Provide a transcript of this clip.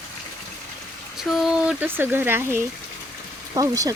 छोटंसं घर आहे, पाहू शकता.